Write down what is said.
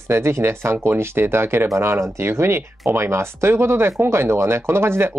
ね。ぜひね、参考にしていただければな、なんていうふうに思います。ということで、今回の動画はね、こんな感じで終